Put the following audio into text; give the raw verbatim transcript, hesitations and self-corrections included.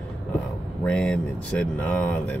uh, ran and said nah, and